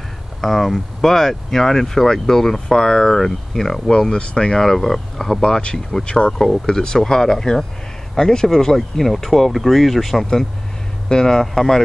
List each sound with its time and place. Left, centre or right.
0.4 s speech: centre
3.9 s speech: left
4.6 s speech: centre
5.4 s speech: left
6.3 s speech: centre
11.1 s speech: centre